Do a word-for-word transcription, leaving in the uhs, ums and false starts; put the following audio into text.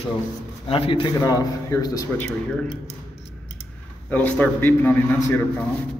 So after you take it off, here's the switch right here. It'll start beeping on the annunciator panel.